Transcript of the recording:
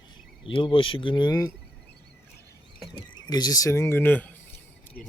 Yılbaşı gününün gecesinin günü.